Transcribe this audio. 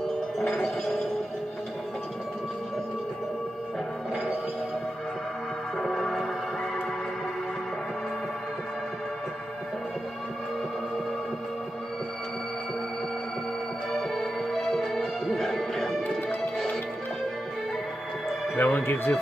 That one gives you